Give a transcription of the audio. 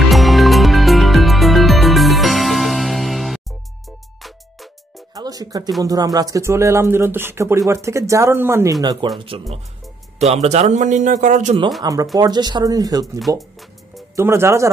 Hello শিক্ষার্থী বন্ধুরা, আমরা আজকে চলে এলাম নিরন্তর শিক্ষা পরিবার থেকে জারণ মান নির্ণয় করার জন্য। তো আমরা জারণ মান নির্ণয় করার জন্য আমরা পর্যায় সারণীর হেল্প নিব। তোমরা যারা যারা